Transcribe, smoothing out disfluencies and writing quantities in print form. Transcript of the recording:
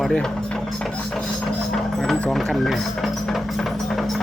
เด้ มาทั้งสองคันเลย